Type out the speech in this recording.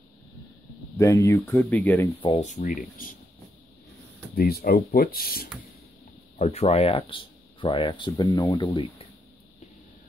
then you could be getting false readings. These outputs are triacs. Triacs have been known to leak.